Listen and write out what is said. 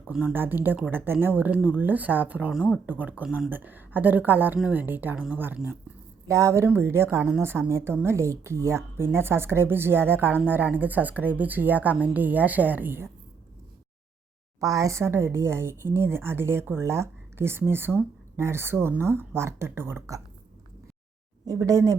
കൊടുക്കുന്നുണ്ട്. അതിന്റെ കൂടെ തന്നെ ഒരു നുള്ള് സാഫ്രോണും ഇട്ട് കൊടുക്കുന്നുണ്ട്. അതൊരു കളറിന് വേണ്ടിയിട്ടാണെന്ന് പറഞ്ഞു. എല്ലാവരും വീഡിയോ കാണുന്ന സമയത്തൊന്ന് ലൈക്ക് ചെയ്യുക. പിന്നെ സബ്സ്ക്രൈബ് ചെയ്യാതെ കാണുന്നവരാണെങ്കിൽ സബ്സ്ക്രൈബ് ചെയ്യുക, കമൻറ്റ് ചെയ്യുക, ഷെയർ ചെയ്യുക. പായസം റെഡിയായി. ഇനി അതിലേക്കുള്ള കിസ്മിസും നട്ട്സും ഒന്ന് വറുത്തിട്ട് കൊടുക്കാം. ഇവിടെ.